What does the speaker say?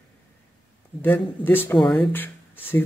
Then this point